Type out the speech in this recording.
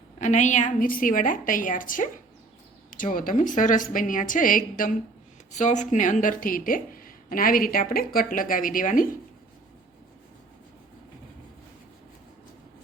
અને અહીંયા મિર્ચી વડા તૈયાર છે. જુઓ તમે, સરસ બન્યા છે, એકદમ સોફ્ટ ને અંદરથી તે. અને આવી રીતે આપણે કટ લગાવી દેવાની.